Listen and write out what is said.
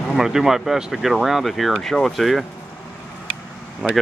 I'm going to do my best to get around it here and show it to you. Like I